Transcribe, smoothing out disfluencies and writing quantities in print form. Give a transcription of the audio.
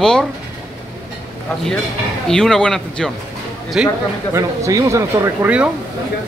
Así es. Y una buena atención. ¿Sí? Bueno, seguimos en nuestro recorrido.